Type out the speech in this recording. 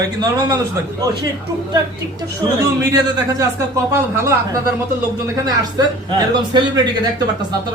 কি নর্মাল মানুষ নাকি? ও, সে টুকটাক টিকটাক। শুধু মিডিয়াতে দেখা যায় আজকে কপাল ভালো, আপনাদের মতো লোকজন এখানে আসছে, এরকম সেলিব্রিটিকে দেখতে পারতেছেন আপনারা।